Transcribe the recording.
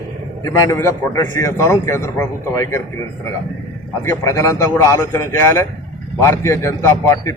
Demand మీద protest చేస్తాను కేంద్ర ప్రభుత్వ వైఖరికి నిరసనగా. అందుకే ప్రజలంతా కూడా ఆలోచన చేయాలి. భారతీయ జనతా పార్టీ.